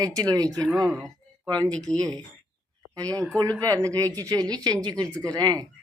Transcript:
நெத்தியில் வைக்கணும் குழந்தைக்கு. என் கொள்ளு பேரனுக்கு வைக்க சொல்லி செஞ்சு கொடுத்துக்கிறேன்.